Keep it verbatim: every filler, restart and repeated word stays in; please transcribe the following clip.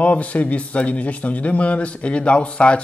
Novos serviços ali no gestão de demandas, ele dá o site.